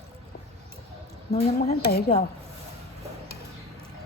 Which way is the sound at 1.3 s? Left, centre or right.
Left.